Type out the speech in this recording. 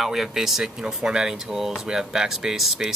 We have basic, formatting tools. We have backspace, space.